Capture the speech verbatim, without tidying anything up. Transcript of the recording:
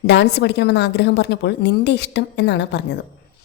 Dance പഠിക്കണമെന്ന ആഗ്രഹം പറഞ്ഞപ്പോൾ നിന്റെ ഇഷ്ടം എന്നാണ് പറഞ്ഞത്.